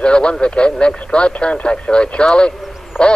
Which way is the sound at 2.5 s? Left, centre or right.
Centre.